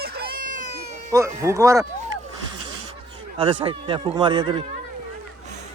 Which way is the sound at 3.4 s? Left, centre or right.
Right.